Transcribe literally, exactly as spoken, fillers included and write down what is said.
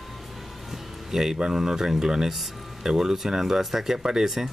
Y ahí van unos renglones evolucionando hasta que aparece.